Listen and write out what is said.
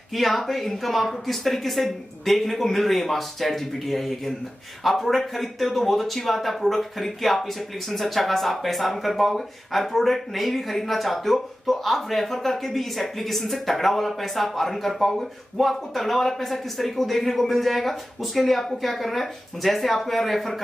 कि यहाँ पे इनकम आपको किस तरीके से देखने को मिल रही है master chat GPT आई के अंदर। आप प्रोडक्ट खरीदते हो तो बहुत अच्छी बात है, आप प्रोडक्ट खरीद के आप इस एप्लीकेशन से अच्छा खासा आप पैसा अर्न कर पाओगे। अगर प्रोडक्ट नहीं भी खरीदना चाहते हो तो आप रेफर करके भी इस एप्लीकेशन से तगड़ा वाला पैसा आप अर्न कर पाओगे। वो आपको तगड़ा वाला पैसा किस तरीके को देखने को मिल जाएगा, उसके लिए आपको क्या करना है, जैसे आपको यार रेफर